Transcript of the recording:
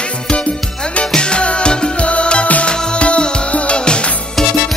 (no speech)